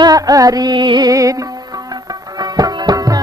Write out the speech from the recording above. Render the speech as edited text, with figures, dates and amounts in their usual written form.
अरी।